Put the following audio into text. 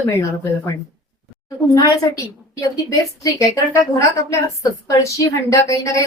मिळणार आपल्याला पाणी. उन्हाळ्यासाठी ही अगदी बेस्ट ट्रिक आहे, कारण का घरात आपल्या असतंच कळशी, हंडा काही ना काही.